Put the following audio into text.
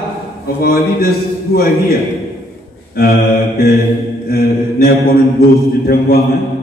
Of our leaders who are here. Kɛ nɛ kɔn in bo̱o̱th tin te gua̱a̱mɛ.